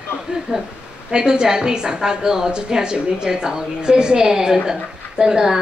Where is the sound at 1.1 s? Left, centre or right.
Right.